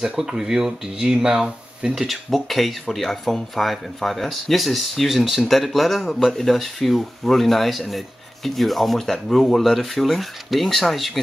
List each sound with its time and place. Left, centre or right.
0.3 s speech: centre
2.0 s speech: centre